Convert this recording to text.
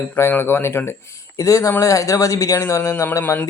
അഭിപ്രായങ്ങളൊക്കെ വന്നിട്ടുണ്ട്. ഇത് നമ്മൾ ഹൈദരാബാദി ബിരിയാണി എന്ന് പറയുന്നത് നമ്മുടെ മന്തി.